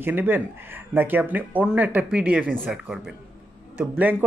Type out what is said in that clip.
লিখে নেবেন, নাকি আপনি অন্য একটা পিডিএফ ইনসার্ট করবেন। তো ব্ল্যাঙ্ক।